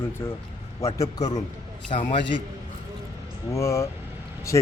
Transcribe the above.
वाटप करून सामाजिक व.